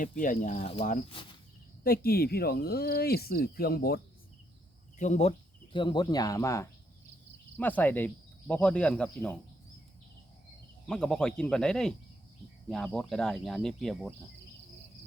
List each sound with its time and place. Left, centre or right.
0.0 s speech: left
1.8 s speech: left
4.9 s speech: left; by 9.4 s centre
10.8 s speech: centre